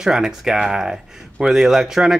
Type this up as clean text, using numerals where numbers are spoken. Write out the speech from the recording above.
Electronics Guy, where the electronics